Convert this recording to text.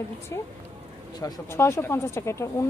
দিচ্ছি 650 টাকা। এটা।